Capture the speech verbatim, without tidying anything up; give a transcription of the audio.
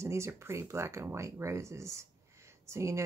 And these are pretty black and white roses. So you know.